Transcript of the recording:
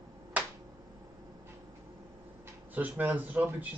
Coś miałem zrobić i